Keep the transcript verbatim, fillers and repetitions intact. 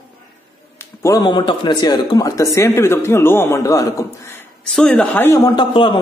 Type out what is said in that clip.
Polar moment of inertia இருக்கும். At the same time இது பார்த்தீங்கன்னா லோ அமௌண்ட் தான் இருக்கும். ஸோ இதுல high amount of polar.